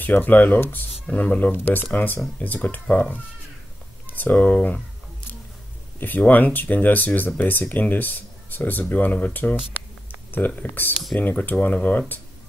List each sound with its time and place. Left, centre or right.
0.0 s speech: left
5.9 s speech: left